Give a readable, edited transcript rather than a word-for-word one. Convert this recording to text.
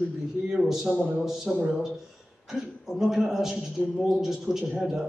Be here or someone else, somewhere else. I'm not going to ask you to do more than just put your hand up.